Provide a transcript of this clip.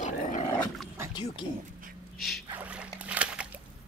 Matuki. Shh.